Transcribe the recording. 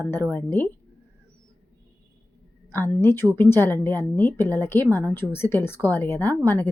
అందరూ అండి. అన్నీ చూపించాలండి. అన్నీ పిల్లలకి మనం చూసి తెలుసుకోవాలి కదా మనకి.